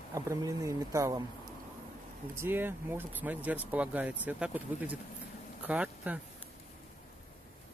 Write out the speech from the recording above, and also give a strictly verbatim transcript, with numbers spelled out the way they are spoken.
Обрамлены металлом, где можно посмотреть, где располагается. И вот так вот выглядит карта.